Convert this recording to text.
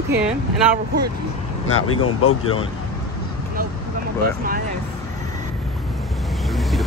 You can, and I'll record you. Nah, we gonna both get on it. Nope, because I'm gonna bust my ass. You see the